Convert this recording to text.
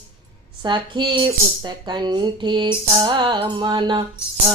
સખી ઉત્કંઠિત મન.